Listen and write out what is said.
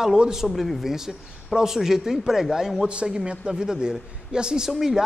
Valor de sobrevivência para o sujeito empregar em um outro segmento da vida dele. E assim são milhares.